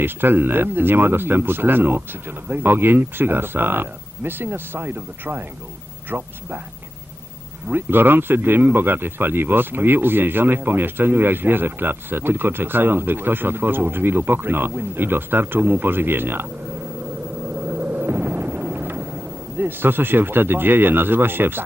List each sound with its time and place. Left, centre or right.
0.0 s speech: right
7.7 s speech: right
17.6 s vehicle: right
19.5 s speech: right